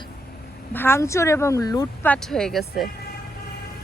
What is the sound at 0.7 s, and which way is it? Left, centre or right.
Speech, centre.